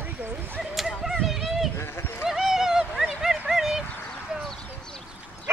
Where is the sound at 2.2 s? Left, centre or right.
Centre.